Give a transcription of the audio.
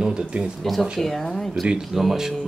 The thing is not much. It's okay, ah, it's Today not much.